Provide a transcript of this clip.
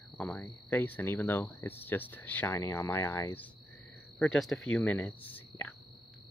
On my face, and even though it's just shining on my eyes for just a few minutes, yeah.